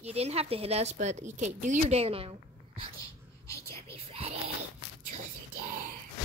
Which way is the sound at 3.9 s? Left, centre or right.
Right.